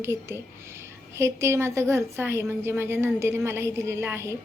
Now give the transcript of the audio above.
घेते. हे तीळ माझं घरचं आहे, म्हणजे माझ्या नंदेने मलाही दिलेलं आहे.